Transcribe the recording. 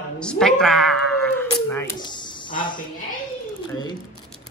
Spectra! Nice. RPA! Okay.